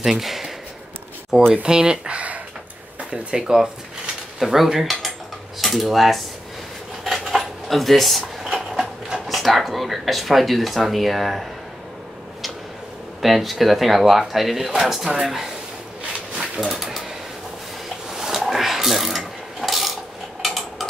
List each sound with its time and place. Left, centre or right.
0.0 s speech: centre
1.5 s speech: centre
7.1 s dishes: centre
13.2 s speech: centre
16.6 s speech: centre
18.1 s mechanisms: centre
20.4 s a sound: centre